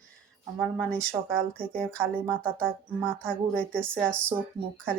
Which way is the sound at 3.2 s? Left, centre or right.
Centre.